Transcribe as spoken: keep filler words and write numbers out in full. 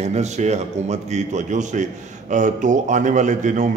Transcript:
मेहनत से, हुकूमत की तवज्जो से, तो आने वाले दिनों।